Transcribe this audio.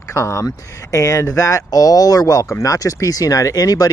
Com, and that all are welcome, not just PC United. Anybody.